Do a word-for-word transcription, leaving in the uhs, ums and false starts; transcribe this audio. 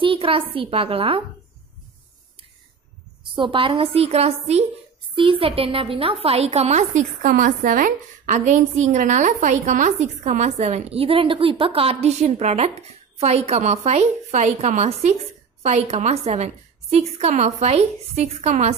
C cross C பார்க்கலாம். So பாருங்க, C cross C, C set என்ன அப்படின்னா five comma six comma seven. Again சிங்கிறனால five comma six comma seven. இது ரெண்டுக்கும் இப்போ Cartesian product five comma five, five comma six, five comma seven, six comma five, six comma.